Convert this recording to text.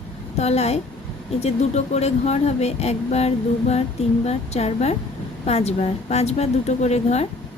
তলায় এই যে দুটো করে ঘর হবে, একবার, দুবার, তিনবার, চারবার, পাঁচবার, পাঁচবার দুটো করে ঘর।